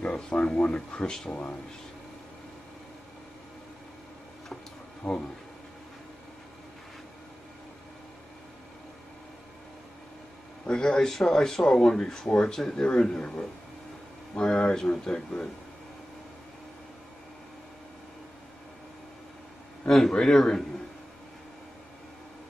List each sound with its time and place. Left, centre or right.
0.0 s a sound: left
0.6 s speech: centre
5.0 s speech: centre
10.7 s speech: centre
12.5 s speech: centre
12.8 s speech: centre
19.9 s speech: centre